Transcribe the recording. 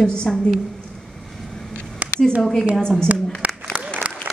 就是上帝。这时候可以给他掌声了。